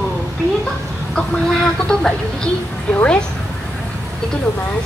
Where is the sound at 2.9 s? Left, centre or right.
Centre.